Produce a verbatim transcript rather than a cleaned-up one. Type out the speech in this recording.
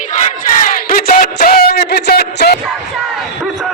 বিচার চাই, বিচার চাই, বিচার।